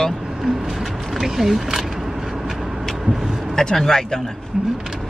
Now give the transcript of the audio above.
Behave. I turned right, don't I? Mm-hmm.